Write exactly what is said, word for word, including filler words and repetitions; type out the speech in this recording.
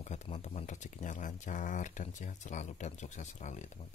Semoga teman-teman rezekinya lancar dan sehat selalu dan sukses selalu ya teman-teman.